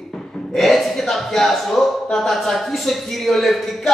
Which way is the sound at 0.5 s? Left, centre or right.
Centre.